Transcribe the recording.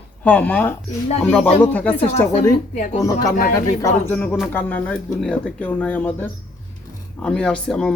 হ্যাঁ মা, আমরা ভালো থাকার চেষ্টা করি, কোনো কান্নাকাটি কারোর জন্য কোনো কান্না নাই, দুনিয়াতে কেউ নাই আমাদের। আমি আসছি আমার।